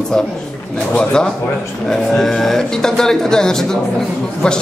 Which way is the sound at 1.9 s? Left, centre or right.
Centre.